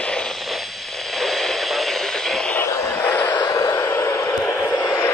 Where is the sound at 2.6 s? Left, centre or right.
Left.